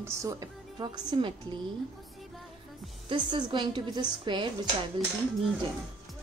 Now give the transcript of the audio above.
So approximately this is going to be the square which I will be needing.